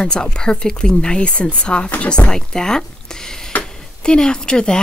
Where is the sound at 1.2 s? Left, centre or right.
Left.